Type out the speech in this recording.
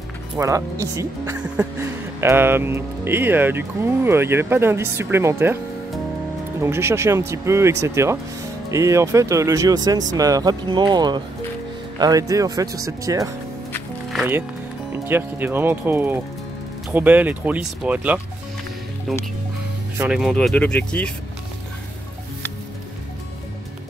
Voilà, ici. Du coup, il n'y avait pas d'indice supplémentaire. Donc j'ai cherché un petit peu, etc. Et en fait, le GeoSense m'a rapidement arrêté en fait sur cette pierre. Vous voyez, une pierre qui était vraiment trop, trop belle et trop lisse pour être là. Donc j'enlève mon doigt de l'objectif.